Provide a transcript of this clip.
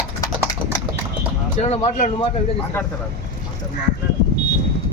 చిన్న మాట్లాడు, నువ్వు మాట్లాడు, వీడియో తీస్తా. మాట్లాడతారా? మాట్లాడు.